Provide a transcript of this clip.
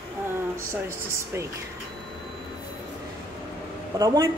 so to speak. But I won't